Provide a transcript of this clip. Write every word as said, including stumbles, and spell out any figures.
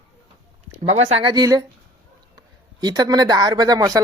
बाबा, सांगा जी इले. इथंच म्हणे दहा रुपयाचा मसाला.